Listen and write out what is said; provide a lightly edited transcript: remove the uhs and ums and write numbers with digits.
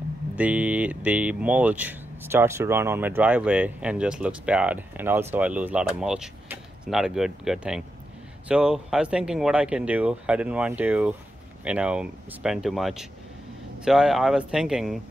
The mulch starts to run on my driveway and just looks bad, and also I lose a lot of mulch. It's not a good thing. So I was thinking what I can do. I didn't want to, spend too much. So I was thinking